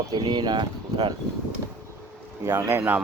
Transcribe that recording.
ตัวนี้นะทุกท่าน อยากแนะนำ